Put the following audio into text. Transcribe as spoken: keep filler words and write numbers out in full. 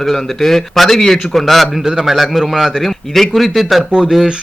வந்துட்டு பதவி ஏற்றுக்கொண்டார் அப்படின்றது நம்ம எல்லாருக்குமே ரொம்ப நல்லா தெரியும். இதை குறித்து தற்போது.